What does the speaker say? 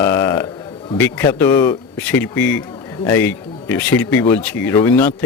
বিখ্যাত শিল্পী, এই শিল্পী বলছি, রবীন্দ্রনাথ।